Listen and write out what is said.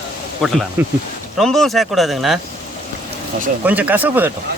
போட்டுடலாம். ரொம்பவும் சேர்க்கக்கூடாதுங்கண்ணா, கொஞ்சம் கசப்பு தட்டும்.